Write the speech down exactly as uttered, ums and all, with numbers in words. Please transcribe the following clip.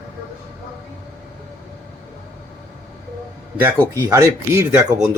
দেখো কি হারে ভিড়, দেখো বন্ধু।